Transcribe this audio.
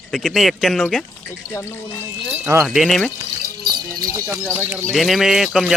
तो कितने, 91 क्या? 91 बोलने के. हाँ, देने में? देने के कम ज़्यादा कर लेंगे. देने में कम.